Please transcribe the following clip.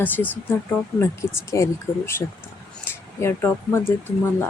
असे सुद्धा टॉप नक्कीच कॅरी करू शकता. या टॉपमध्ये तुम्हाला.